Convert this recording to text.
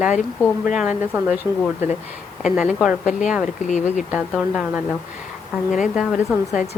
എല്ലാവരും പോകുമ്പോഴാണല്ലോ സന്തോഷം കൂടുതൽ. എന്നാലും കുഴപ്പമില്ല, അവർക്ക് ലീവ് കിട്ടാത്തതുകൊണ്ടാണല്ലോ. അങ്ങനെ ഇതാ അവർ സംസാരിച്ച്.